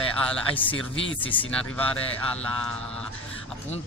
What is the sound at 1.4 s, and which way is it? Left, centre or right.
Speech, centre.